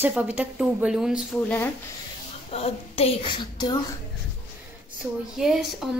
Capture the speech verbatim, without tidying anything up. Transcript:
सिर्फ अभी तक टू बलून्स फूले हैं, देख सकते हो। सो yes, और।